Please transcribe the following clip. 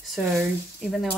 So even though